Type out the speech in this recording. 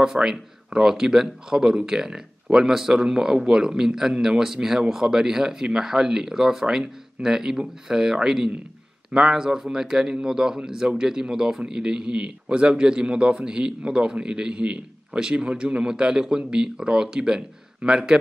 رفع راكبا خبر كان. والمصدر المؤول من أن واسمها وخبرها في محل رفع نائب فاعل. مع ظرف مكان مضاف زوجتي مضاف إليه، وزوجتي مضاف هي مضاف إليه، وشبه الجملة متعلق براكبا. مركب.